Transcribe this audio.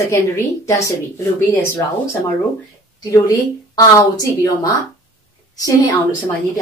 Secondary, tertiary ဘယ်လိုပေးတယ်ဆိုတာကိုဆရာမတို့ဒီလိုလေးအာကိုကြည့်ပြီးတော့မှရှင်းလင်းအောင်လို့ဆရာမရေးပြ။